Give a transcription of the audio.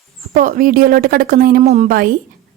അപ്പോൾ വീഡിയോയിലോട്ട് കടക്കുന്നതിന് മുമ്പായി